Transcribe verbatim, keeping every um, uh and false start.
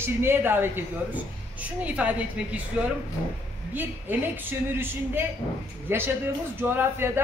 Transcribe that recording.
Davet ediyoruz. Şunu ifade etmek istiyorum. Bir emek sömürüsünde yaşadığımız coğrafyada.